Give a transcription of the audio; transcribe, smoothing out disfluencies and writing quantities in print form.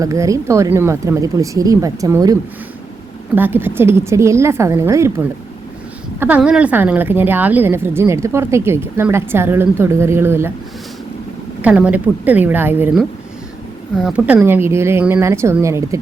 കറിയും തോരനും മാത്രം മതി. പുളിശ്ശേരിയും പച്ചമോരും ബാക്കി പച്ചടി കിച്ചടി എല്ലാ സാധനങ്ങളും ഇരിപ്പുണ്ട്. അപ്പോൾ അങ്ങനെയുള്ള സാധനങ്ങളൊക്കെ ഞാൻ രാവിലെ തന്നെ ഫ്രിഡ്ജിൽ നിന്ന് എടുത്ത് പുറത്തേക്ക് വയ്ക്കും. നമ്മുടെ അച്ചാറുകളും തൊടുകറികളും എല്ലാം. കണ്ണമ്മോന്റെ പുട്ട് ഇവിടെ ആയി വരുന്നു. പുട്ടൊന്നും ഞാൻ വീഡിയോയിൽ എങ്ങനെ നനച്ചൊന്നും ഞാൻ എടുത്തിട്ടില്ല.